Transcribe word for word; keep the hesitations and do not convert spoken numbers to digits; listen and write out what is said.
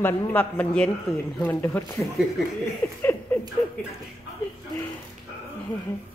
มันมักมันเย็นปืนมันโดดขึ้น.